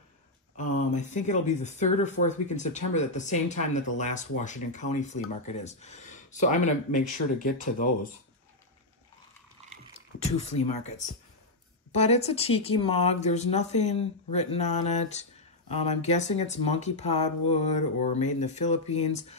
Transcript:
I think it'll be the third or fourth week in September at the same time that the last Washington County flea market is. So I'm going to make sure to get to those two flea markets. But it's a tiki mug. There's nothing written on it. I'm guessing it's monkey pod wood or made in the Philippines.